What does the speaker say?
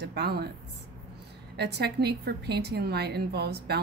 Balance. A technique for painting light involves balancing.